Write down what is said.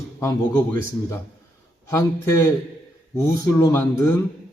한번 먹어보겠습니다. 황태 우슬로 만든.